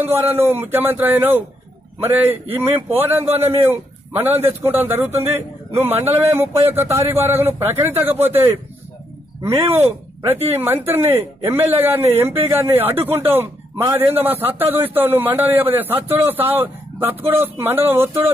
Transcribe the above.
ద్వారా నువ్వు ముఖ్యమంత్రి అయినావు. మరి ఈ మేము పోవడం ద్వారా మేము మండలం తెచ్చుకుంటాం జరుగుతుంది. నువ్వు మండలమే 31 తారీఖు వరకు నువ్వు ప్రకటించకపోతే మేము ప్రతి మంత్రిని, ఎమ్మెల్యే గారిని, ఎంపీ గారిని అడ్డుకుంటాం. మాదేందో మా సత్తా చూపిస్తాం. నువ్వు మండలం సత్తుడో బతుకుడో మండలం వత్తుడో.